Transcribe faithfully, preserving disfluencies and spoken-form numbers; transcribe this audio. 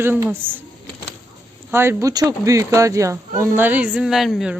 Kırılmaz. Hayır, bu çok büyük Arya. Onlara izin vermiyorum.